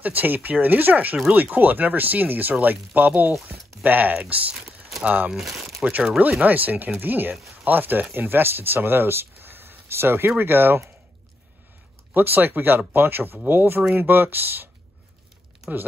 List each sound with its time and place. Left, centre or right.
0.0 s speech: right
4.6 s a sound: centre
5.0 s speech: right
5.3 s speech: centre
6.4 s speech: right
12.1 s speech: right